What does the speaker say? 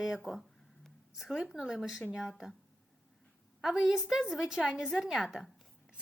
Схлипнули мишенята. А ви їсте звичайні зернята?